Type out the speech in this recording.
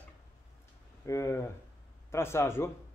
trasajul.